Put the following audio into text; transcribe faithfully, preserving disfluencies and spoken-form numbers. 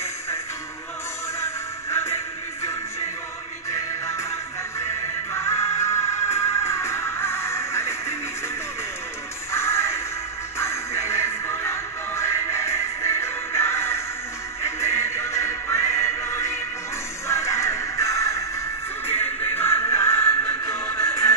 Esta es tu hora, la bendición llegó y te la vas a llevar. Al estribillo todos. Hay ángeles volando en este lugar, en medio del pueblo y junto al altar, subiendo y bajando en todas las